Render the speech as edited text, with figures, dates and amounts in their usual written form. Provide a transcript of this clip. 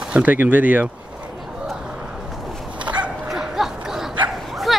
I'm taking video. Go, go, go. Come on.